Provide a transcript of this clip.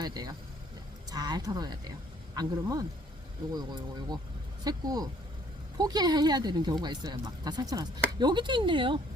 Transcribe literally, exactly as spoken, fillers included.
돼요. 잘 털어야 돼요. 안 그러면 요거 요거 요거 요거 새꾸 포기해야 되는 경우가 있어요. 막 다 상처나서. 여기도 있네요.